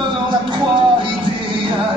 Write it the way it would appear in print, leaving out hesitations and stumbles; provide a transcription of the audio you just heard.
La proie idéale.